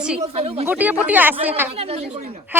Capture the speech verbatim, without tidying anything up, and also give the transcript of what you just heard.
গুটিয়ে পুটিয়ে আসে। হ্যাঁ।